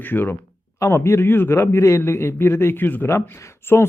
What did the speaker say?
Döküyorum. Ama biri 100 gram, biri 50, biri de 200 gram. Son